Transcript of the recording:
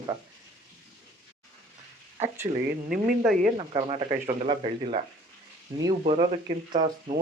Actually ನಿಮ್ಮಿಂದ ಏನು ನಮ್ಮ ಕರ್ನಾಟಕ ಇಷ್ಟೊಂದೆಲ್ಲ ಬೆಳೆದಿಲ್ಲ. ನೀವು ಬರೋದಕ್ಕಿಂತ.